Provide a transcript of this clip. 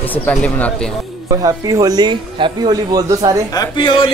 इससे पहले मनाते हैं। तो हैप्पी होली, हैप्पी होली बोल दो सारे। हैप्पी होली।